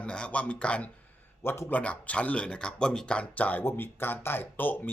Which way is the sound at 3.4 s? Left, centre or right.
Left.